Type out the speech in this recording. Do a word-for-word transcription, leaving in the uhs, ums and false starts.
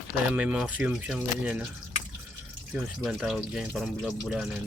Kaya may mga fumes siyang ganyan, ah. Fumes ba ang tawag dyan? Parang bula-bula na.